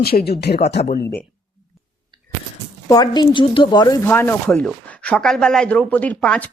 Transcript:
সেই যুদ্ধের কথা বলিবে। পরদিন যুদ্ধ বড়ই ভয়ানক হইল। সকালবেলায় দ্রৌপদীর 5